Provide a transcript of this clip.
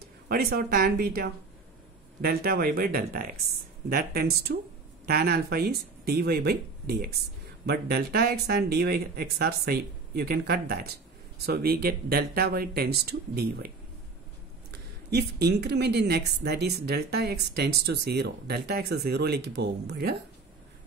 What is our tan beta? Delta y by delta x. That tends to tan alpha is dy by dx. But delta x and dyx are same. You can cut that. So we get delta y tends to dy. If increment in x, that is delta x tends to 0, delta x 0ലേക്ക് പോകുമ്പോൾ.